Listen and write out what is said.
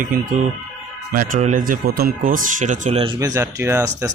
কিন্তু মেট্রো রেলের যে প্রথম কোচ সেটা চলে আসবে। যাত্রীরা আস্তে আস্তে।